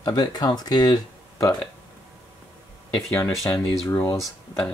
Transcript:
A bit complicated, but if you understand these rules, then